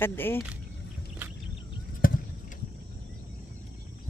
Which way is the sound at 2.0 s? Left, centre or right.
Left.